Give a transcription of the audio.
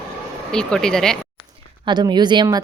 ಇಲ್ಲಿ ಕೊಟ್ಟಿದ್ದಾರೆ. ಅದು ಮ್ಯೂಸಿಯಂ.